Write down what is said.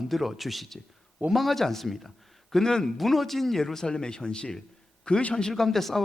만들어 주시지. 원망하지 않습니다. 그는 무너진 예루살렘의 현실, 그 현실 가운데 싸워.